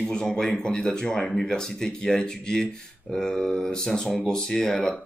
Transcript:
Vous envoyez une candidature à une université qui a étudié 500 dossiers, elle a